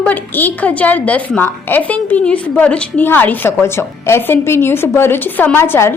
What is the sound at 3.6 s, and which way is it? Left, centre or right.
A woman's voice, left.